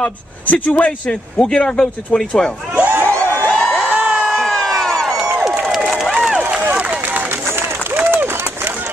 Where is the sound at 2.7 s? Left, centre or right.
Right.